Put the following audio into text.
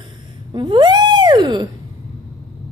Woo!